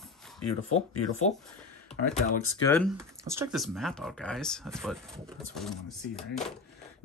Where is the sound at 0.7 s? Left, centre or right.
Centre.